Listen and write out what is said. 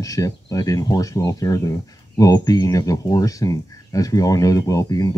But in horse welfare, the well-being of the horse, and as we all know, the well-being of